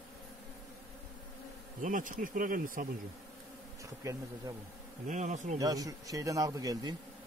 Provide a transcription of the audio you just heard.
O zaman çıkmış buraya gelmiş sabuncu. Çıkıp gelmez acaba bu. Ne ya, nasıl oldu? Ya şu şeyden ağdı geldi.